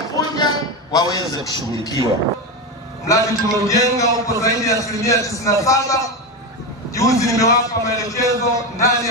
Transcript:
Vunja waweze kushughulikiwa. Mradi tumeujenga uko zaidi ya 97%. Juzi nimewapa maelekezo ndani.